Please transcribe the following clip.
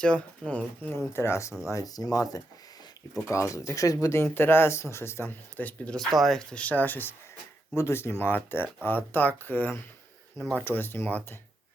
Все, ну, не інтересно навіть знімати і показувати. Якщо щось буде інтересно, щось там хтось підростає, хтось ще щось, буду знімати. А так нема чого знімати.